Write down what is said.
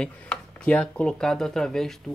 Que é colocado através do